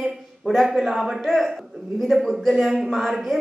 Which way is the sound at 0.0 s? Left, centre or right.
Centre.